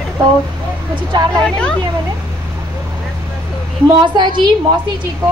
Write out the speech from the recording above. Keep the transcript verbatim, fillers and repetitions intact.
तो कुछ चार लाइनें लिखी है मैंने। मौसा जी मौसी जी को।